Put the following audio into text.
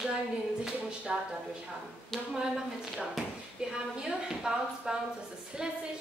Den sicheren Start dadurch haben. Nochmal machen wir zusammen. Wir haben hier Bounce, Bounce, das ist lässig.